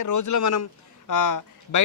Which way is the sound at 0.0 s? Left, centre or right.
Left.